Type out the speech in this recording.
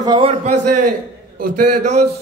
Por favor, pase ustedes dos.